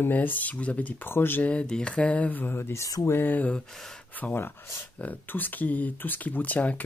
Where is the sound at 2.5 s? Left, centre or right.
Left.